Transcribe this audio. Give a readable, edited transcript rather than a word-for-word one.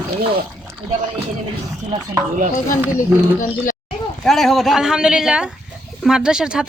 আলহামদুলিল্লাহ, মাদ্রাসার ছাত্র।